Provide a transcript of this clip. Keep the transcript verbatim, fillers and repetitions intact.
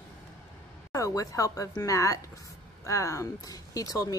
So with help of Matt, um, he told me